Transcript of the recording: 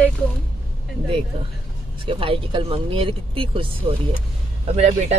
देखो उसके भाई की कल मंगनी है तो कितनी खुश हो रही है। और मेरा बेटा।